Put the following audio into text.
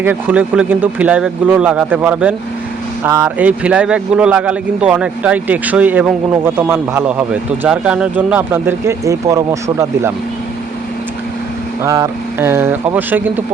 থেকে খুলে খুলে কিন্তু ফ্লাই ব্যাগগুলো লাগাতে পারবেন। আর এই ফ্লাই ব্যাগগুলো লাগালে কিন্তু অনেকটাই টেকসই এবং গুণগত মান ভালো হবে। তো যার কারণের জন্য আপনাদেরকে এই পরামর্শটা দিলাম। আর অবশ্যই কিন্তু।